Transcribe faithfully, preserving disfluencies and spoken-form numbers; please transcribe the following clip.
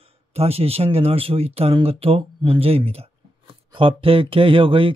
다시 생겨날 수 있다는 것도 문제입니다. 화폐개혁의.